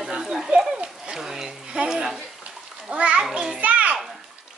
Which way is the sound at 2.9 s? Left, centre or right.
Right.